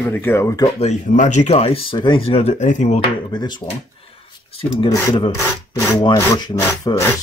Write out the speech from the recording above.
Give it a go. We've got the magic ice. So if anything's going to do anything, we'll do it. It'll be this one. Let's see if we can get a bit of a wire brush in there first.